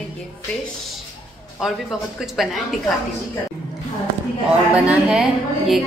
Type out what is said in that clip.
ये फिश और भी बहुत कुछ बना है, दिखाती हूँ। और बना है ये।